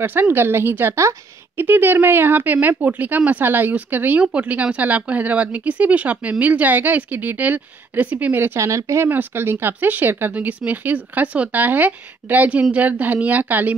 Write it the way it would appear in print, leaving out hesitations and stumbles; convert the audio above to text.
गल नहीं जाता। इतनी देर में यहाँ पे मैं पोटली का मसाला यूज़ कर रही हूँ। पोटली का मसाला आपको हैदराबाद में किसी भी शॉप में मिल जाएगा। इसकी डिटेल रेसिपी मेरे चैनल पे है, मैं उसका लिंक आपसे शेयर कर दूँगी। इसमें खस होता है, ड्राई जिंजर, धनिया, काली।